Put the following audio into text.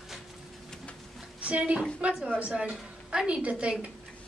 Sandy, let's go outside. I need to think.